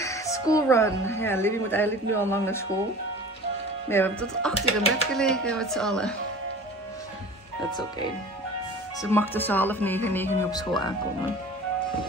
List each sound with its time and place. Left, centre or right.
0.0 s speech: centre
3.9 s speech: centre
4.6 s speech: left
5.1 s speech: centre
9.0 s speech: centre